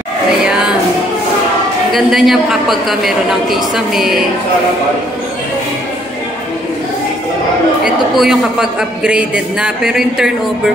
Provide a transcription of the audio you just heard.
Ayan. Ang ganda niya kapag ka meron ng kisame. Ito po yung kapag upgraded na. Pero yung turnover